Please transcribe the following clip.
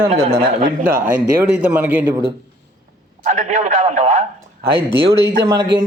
కదా నాన్న, వింటున్నా. ఆయన దేవుడు అయితే మనకేంటి ఇప్పుడు? అంటే దేవుడు కాదంటావా? ఆయన దేవుడు అయితే మనకేంటి?